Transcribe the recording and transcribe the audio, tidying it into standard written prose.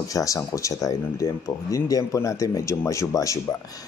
Magsasangkutsa tayo ng liempo. Yung liempo natin medyo masyuba-syuba.